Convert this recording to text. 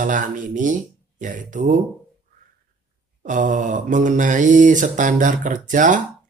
Ini yaitu mengenai standar kerja.